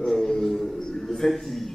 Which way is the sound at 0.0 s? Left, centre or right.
Centre.